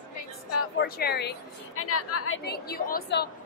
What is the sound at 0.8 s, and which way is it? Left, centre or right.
A woman's voice, left.